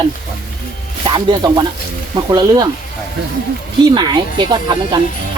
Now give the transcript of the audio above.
3 เดือน 2 วันอะมันคนละเรื่อง พี่หมายแกก็ทำเหมือนกัน